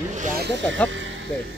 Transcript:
Giá rất là thấp để.